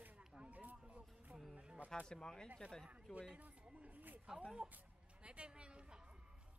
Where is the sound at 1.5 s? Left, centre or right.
Right.